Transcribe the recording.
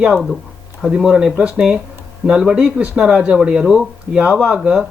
ಯಾವುದು? 13ನೇ ಪ್ರಶ್ನೆ, ನಲ್ವಡಿ ಕೃಷ್ಣರಾಜ ಒಡೆಯರು ಯಾವಾಗ